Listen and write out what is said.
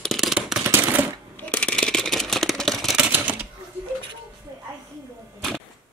You can go. Wait, I can go there.